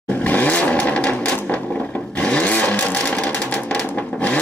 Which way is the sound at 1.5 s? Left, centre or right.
Left.